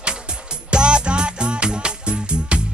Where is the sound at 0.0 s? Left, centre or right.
Right.